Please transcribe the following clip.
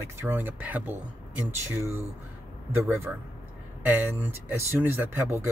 Like throwing a pebble into the river. And as soon as that pebble